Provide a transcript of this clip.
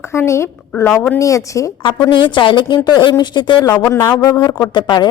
খানি লবণ নিয়েছি। আপনি চাইলে কিন্তু এই মিষ্টিতে লবণ নাও ব্যবহার করতে পারেন।